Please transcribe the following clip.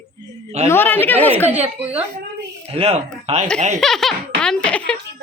నోరు అందుకే మూసుకుంది. చెప్పు ఇగో. Hello, hi hi. అంతే.